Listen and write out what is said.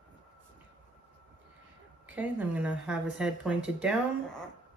Okay, I'm gonna have his head pointed down.